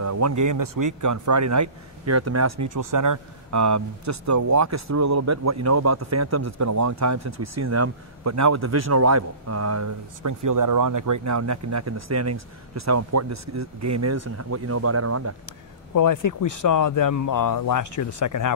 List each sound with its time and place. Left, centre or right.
0.0 s speech: right
15.9 s speech: left